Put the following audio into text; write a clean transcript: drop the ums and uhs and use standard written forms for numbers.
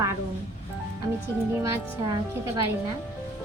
বারণ, আমি চিংড়ি মাছ খেতে পারি না।